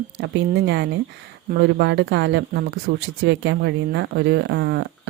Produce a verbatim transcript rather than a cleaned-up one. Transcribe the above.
അപ്പോൾ ഇന്ന് ഞാൻ നമ്മളൊരുപാട് കാലം നമുക്ക് സൂക്ഷിച്ച് വെക്കാൻ കഴിയുന്ന ഒരു.